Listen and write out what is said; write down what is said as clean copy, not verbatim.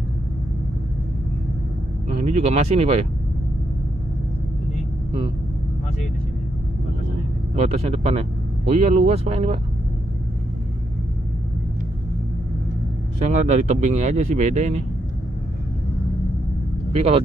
Nah, ini juga masih nih Pak ya? Ini masih di sini. Batasnya ini. Batasnya depan ya? Oh iya, luas Pak ini Pak. Saya ngeliat dari tebingnya aja sih beda ini. Tapi kalau